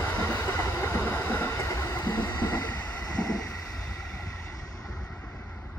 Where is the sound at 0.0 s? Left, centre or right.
Left.